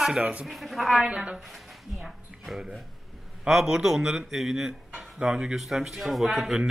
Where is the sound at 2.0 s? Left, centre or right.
Centre.